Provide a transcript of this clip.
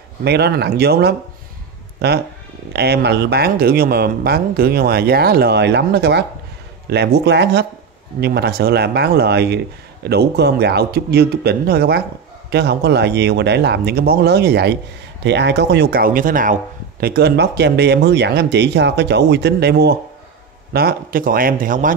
Mấy cái đó nó nặng vốn lắm. Đó, em mà bán kiểu như mà giá lời lắm đó các bác, làm quốc láng hết. Nhưng mà thật sự là bán lời đủ cơm gạo chút dư chút đỉnh thôi các bác, chứ không có lời nhiều mà để làm những cái món lớn như vậy. Thì ai có nhu cầu như thế nào thì cứ inbox cho em đi, em hướng dẫn em chỉ cho cái chỗ uy tín để mua. Đó, chứ còn em thì không bán.